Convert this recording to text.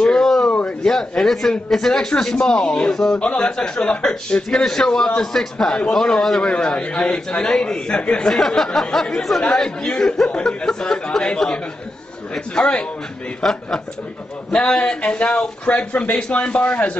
Whoa, yeah, and it's an extra small. So Oh no, that's extra large. It's gonna show off the six pack. Oh no, other way around. It's a 90. I can see. It's a That is beautiful. Thank you. All right. Now Craig from Baseline Bar has a